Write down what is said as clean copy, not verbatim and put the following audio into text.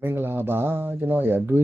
မင်္ဂလာပါ။ကျွန်တော်ရဲ့တွေး။